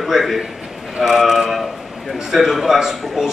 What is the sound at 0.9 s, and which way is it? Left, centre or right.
A man's voice, centre.